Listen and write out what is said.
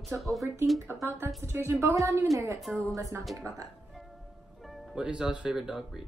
To overthink about that situation, but we're not even there yet, so let's not think about that. What is y'all's favorite dog breed?